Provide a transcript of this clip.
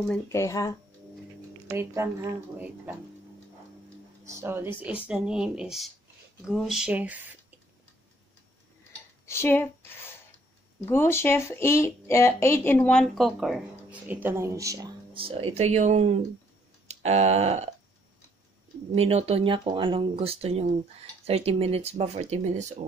Moment kay ha. Wait lang ha, wait lang. So this is the name is Gochef 8 in 1 cooker. So, ito na yun siya. So ito yung minuto niya kung anong gusto nyong 30 minutes ba, 40 minutes.